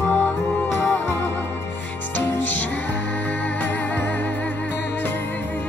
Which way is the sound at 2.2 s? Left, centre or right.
Left.